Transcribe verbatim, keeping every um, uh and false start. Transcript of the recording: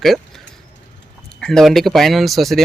இந்த வண்டிக்கு ஃபைனான்ஸ் வசதி.